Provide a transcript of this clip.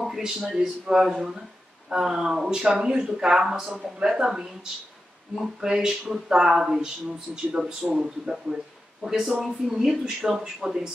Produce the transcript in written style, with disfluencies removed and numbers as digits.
Krishna disse para o Arjuna, os caminhos do karma são completamente imprescrutáveis no sentido absoluto da coisa, porque são infinitos campos potenciais.